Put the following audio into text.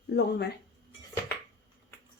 ลงไหม